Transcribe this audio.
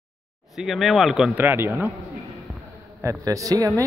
Sígueme o al contrario, ¿no? Este, sígueme.